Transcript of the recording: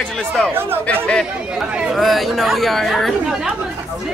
Angeles though. You know we are here.